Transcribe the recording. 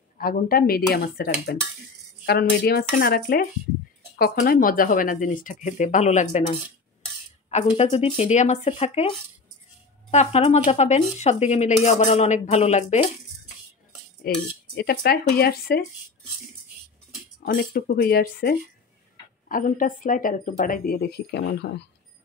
আগুনটা মিডিয়াম আঁচে রাখবেন, কারণ মিডিয়াম আঁচে না রাখলে কখনোই মজা হবে না, জিনিসটা খেতে ভালো লাগবে না। আগুনটা যদি মিডিয়াম আঁচে থাকে তা আপনারাও মজা পাবেন, সব দিকে মিলাইয়া ওভারঅল অনেক ভালো লাগবে। এই এটা প্রায় হয়ে আসছে, অনেকটুকু হয়ে আসছে। আগুনটা স্লাইট আর একটু বাড়াই দিয়ে দেখি কেমন হয়।